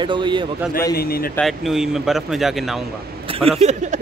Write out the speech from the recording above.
हो गई है वकास भाई। नहीं, नहीं, नहीं, टाइट नहीं हुई, मैं बर्फ़ में जाके नहाऊंगा बर्फ़ से।